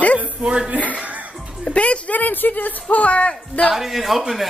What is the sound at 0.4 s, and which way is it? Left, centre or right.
Child singing, right.